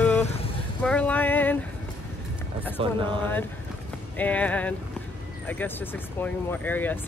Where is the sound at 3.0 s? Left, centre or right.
Centre.